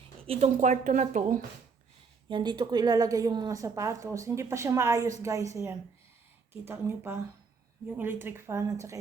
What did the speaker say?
Itong kwarto na to, yan, dito ko ilalagay yung mga sapatos. Hindi pa siya maayos, guys. Ayan. Kita niyo pa yung electric fan at saka.